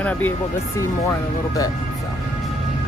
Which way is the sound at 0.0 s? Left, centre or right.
Centre.